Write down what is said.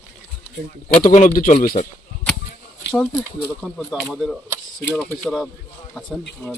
কতক্ষণ অবধি চলবে স্যার? চলবে যতক্ষণ পর্যন্ত আমাদের সিনিয়র অফিসাররা আছেন।